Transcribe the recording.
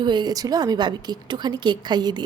হয়ে গেছিলো, আমি বাবিকে একটুখানি কেক খাইয়ে দিই।